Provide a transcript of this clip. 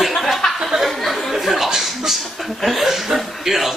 因为老师。